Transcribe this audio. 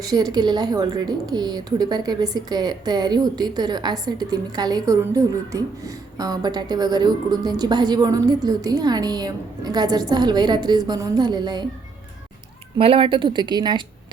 Share केलेला आहे already की थोडीफार काही बेसिक तयारी होती, तर आजसाठी ती मी कालही करून ठेवली होती. बटाटे वगैरे उकडून त्यांची भाजी बनवून घेतली होती आणि गाजरचा हलवाही रात्रीच बनवून झालेला आहे. मला वाटत होतं की.